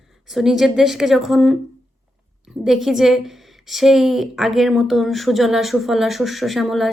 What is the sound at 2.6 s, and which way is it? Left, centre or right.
A woman's voice, centre.